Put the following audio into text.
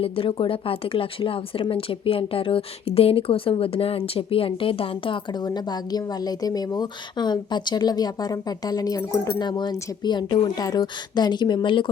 వాళ్ళిద్దరూ కూడా 25 లక్షలు అవసరం అని చెప్పి అంటారు. దేనికోసం వదిన అని చెప్పి అంటే దాంతో అక్కడ ఉన్న భాగ్యం వాళ్ళైతే మేము పచ్చళ్ళ వ్యాపారం పెట్టాలని అనుకుంటున్నాము అని చెప్పి అంటూ ఉంటారు. దానికి మిమ్మల్ని.